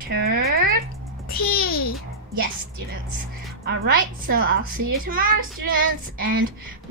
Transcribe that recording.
T. Yes, students. All right, so I'll see you tomorrow, students, and.